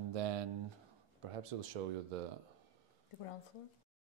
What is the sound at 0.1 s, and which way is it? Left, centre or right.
Speech, right.